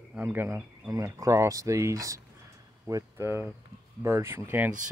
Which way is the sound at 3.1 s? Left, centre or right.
Right.